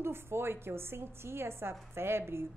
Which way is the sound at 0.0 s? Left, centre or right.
Right.